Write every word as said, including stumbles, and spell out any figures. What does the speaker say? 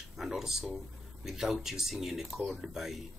and also without using any code by.